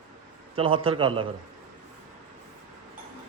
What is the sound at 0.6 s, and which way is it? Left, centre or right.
Speech, centre.